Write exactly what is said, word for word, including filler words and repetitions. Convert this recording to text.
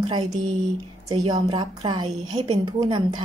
ใครดี จะยอมรับใครให้เป็นผู้นำท